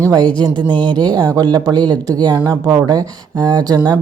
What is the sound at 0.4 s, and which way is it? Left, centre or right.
Speech, right.